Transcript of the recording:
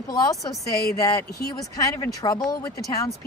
People also say that he was kind of in trouble with the townspeople.